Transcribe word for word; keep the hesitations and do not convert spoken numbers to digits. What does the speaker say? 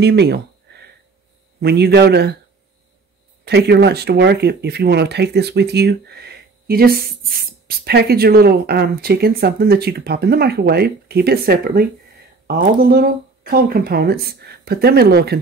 Meal. When you go to take your lunch to work, if, if you want to take this with you, you just package your little um, chicken, something that you could pop in the microwave, keep it separately. All the little cold components, put them in a little container.